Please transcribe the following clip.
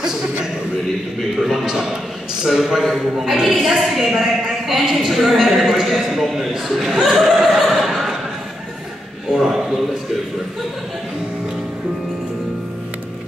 Sort of ever, really. It can be for a long time. So if I get all wrong I did it yesterday, but I Andrew to remember the if I get the wrong notes. All right, well, let's go for it.